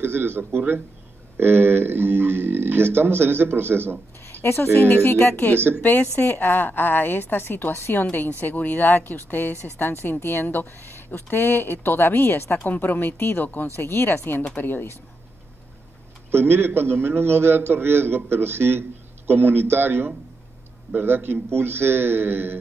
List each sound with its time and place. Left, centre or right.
0.0 s a man's voice: right
4.4 s speech: left
4.7 s speech: left
8.1 s speech: left
12.6 s speech: left
16.3 s a man's voice: right